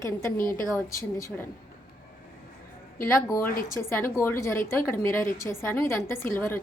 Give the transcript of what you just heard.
ఎంత నీట్గా వచ్చింది చూడండి. ఇలా గోల్డ్ ఇచ్చేసాను. గోల్డ్ జరీతో ఇక్కడ మిర్రర్ ఇచ్చేసాను. ఇదంతా సిల్వర్.